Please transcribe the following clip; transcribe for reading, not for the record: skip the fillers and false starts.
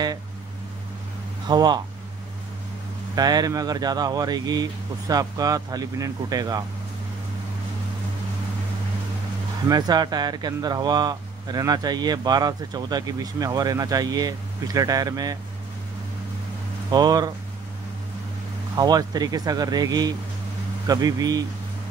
हवा टायर में अगर ज़्यादा हवा रहेगी उससे आपका थाली पिनियन टूटेगा। हमेशा टायर के अंदर हवा रहना चाहिए, 12 से 14 के बीच में हवा रहना चाहिए पिछले टायर में। और हवा इस तरीके से अगर रहेगी कभी भी।